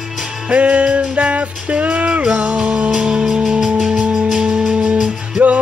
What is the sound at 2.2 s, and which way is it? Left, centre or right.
Speech, right.